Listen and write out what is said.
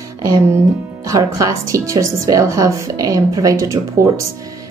Her class teachers as well have provided reports.